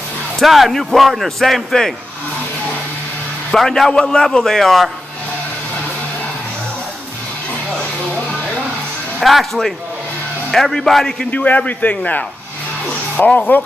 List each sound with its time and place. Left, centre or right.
0.4 s speech: centre
3.5 s a man's voice: centre
9.2 s a man's voice: centre
11.2 s a man's voice: left